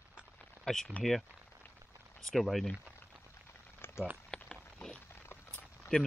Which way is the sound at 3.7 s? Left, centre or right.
Left.